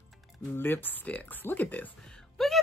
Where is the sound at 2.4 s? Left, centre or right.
Centre.